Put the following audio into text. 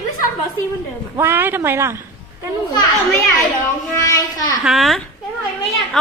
ไม่ชอบบอสซี่เหมือนเดิมอ่ะ ว้ายทำไมล่ะ แต่หนู ไม่อยากร้องไห้ค่ะ ฮะ ไม่อยาก